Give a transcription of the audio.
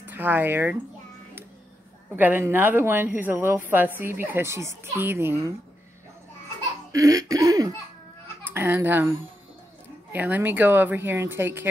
Tired. We've got another one who's a little fussy because she's teething. And yeah, let me go over here and take care.